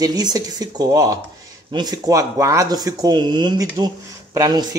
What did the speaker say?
Delícia que ficou, ó. Não ficou aguado, ficou úmido, pra não ficar.